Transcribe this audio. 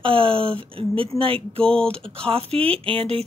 Of Midnight Gold coffee and a